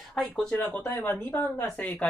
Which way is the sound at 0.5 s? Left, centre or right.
Left.